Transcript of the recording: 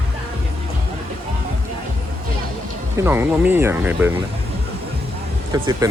พี่น้องมันบ่มีหยังให้เบิ่งเลย ก็สิเป็น